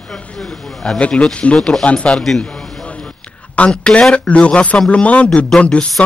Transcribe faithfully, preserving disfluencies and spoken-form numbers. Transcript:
Avec notre Ansardine. En clair, le rassemblement de dons de sang.